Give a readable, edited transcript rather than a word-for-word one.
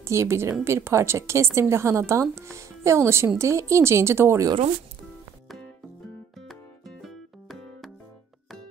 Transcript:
Diyebilirim. Bir parça kestim lahanadan ve onu şimdi ince ince doğruyorum.